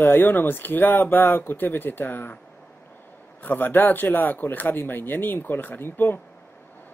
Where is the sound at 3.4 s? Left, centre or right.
Left.